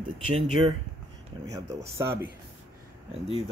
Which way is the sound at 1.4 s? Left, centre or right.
Centre.